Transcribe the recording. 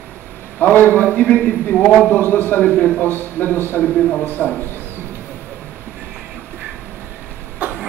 However, even if the world does not celebrate us, let us celebrate ourselves.